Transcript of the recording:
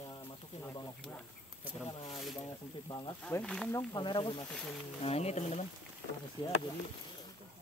Masukin lubangnya. Tapi karena lubangnya sempit banget. Boleh pinjam dong kamera gua. Nah, ini teman-teman. Manusia jadi.